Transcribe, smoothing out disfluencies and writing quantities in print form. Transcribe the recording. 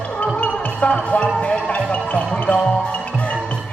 สร้างความเสียใจกับสองพี่น้อง